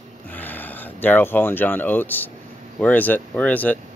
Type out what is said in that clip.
Daryl Hall and John Oates. Where is it? Where is it?